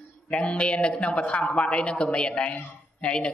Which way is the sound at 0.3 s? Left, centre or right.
Left.